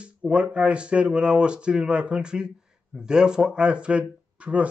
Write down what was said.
What I said when I was still in my country, therefore I fled.